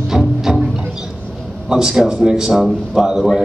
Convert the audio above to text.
I'm Scuff Mixon, by the way.